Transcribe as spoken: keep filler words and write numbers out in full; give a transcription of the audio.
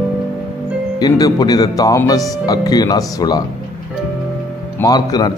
இன்று புனித Thomas Aquinas விழா. மார்க்.